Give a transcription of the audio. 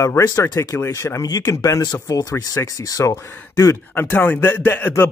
Wrist articulation, I mean, you can bend this a full 360. So, dude, I'm telling you, the